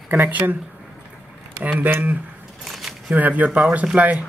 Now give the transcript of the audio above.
Connection, and then you have your power supply.